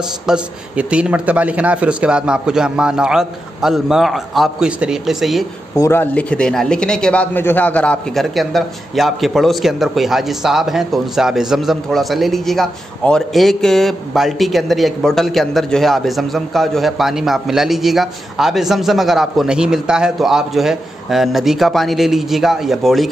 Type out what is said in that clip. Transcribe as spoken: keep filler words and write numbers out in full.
कस, ये तीन मरतबा लिखना है। फिर उसके बाद में आपको जो है मा नाअत अल मा, आपको इस तरीके से ये पूरा लिख देना है। लिखने के बाद में जो है अगर आपके घर के अंदर या आपके पड़ोस के अंदर कोई हाजी साहब हैं तो उनसे आब ज़मज़म थोड़ा सा ले लीजिएगा और एक बाल्टी के अंदर या एक बोतल के अंदर जो है आब ज़मज़म का जो है पानी में आप मिला लीजिएगा। आब ज़मज़म अगर आपको नहीं मिलता है तो आप जो है नदी का पानी ले लीजिएगा या बौड़ी।